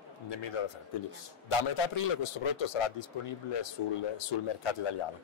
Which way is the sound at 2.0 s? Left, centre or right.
Left.